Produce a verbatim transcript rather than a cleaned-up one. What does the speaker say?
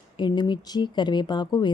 ఎండుమిర్చి, కరివేపాకు.